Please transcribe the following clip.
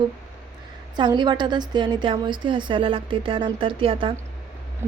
खूप चांगली वाटत असते आणि त्यामुळेच ती हसायला लागते. त्यानंतर ती आता.